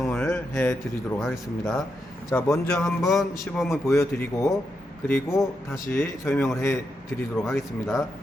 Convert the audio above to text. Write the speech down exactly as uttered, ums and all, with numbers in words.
해 드리도록 하겠습니다. 자, 먼저 한번 시범을 보여드리고 그리고 다시 설명을 해 드리도록 하겠습니다.